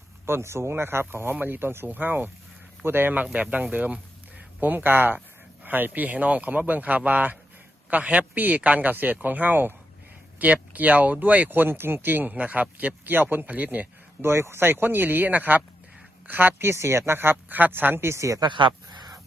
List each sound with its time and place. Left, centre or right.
0.3 s speech: right
3.3 s a man's voice: right
12.3 s a man's voice: right
14.2 s speech: right
18.1 s speech: right